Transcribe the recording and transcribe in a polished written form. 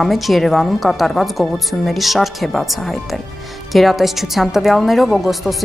Մեջ Երևանում կատարված գողությունների շարք է բացահայտել։ Գերատեսչության տվյալներով օգոստոսի